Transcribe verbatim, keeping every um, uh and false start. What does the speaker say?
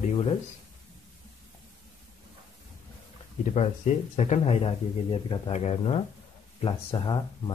Modulus. ඊට පස්සේ second හයිරාකි එකේදී අපි කතා කරනවා ප්ලස් සහ.